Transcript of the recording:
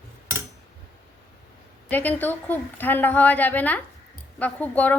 এটা কিন্তু খুব ঠান্ডা হওয়া যাবে না বা খুব গরম।